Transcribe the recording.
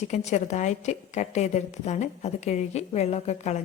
Chicken ചെറുതായിട്ട് cut ചെയ്തെടുത്തതാണ്. അത് കഴുകി വെള്ളമൊക്കെ കളഞ്ഞ്.